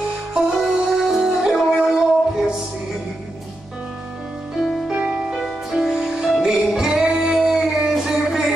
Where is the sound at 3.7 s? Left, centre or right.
Centre.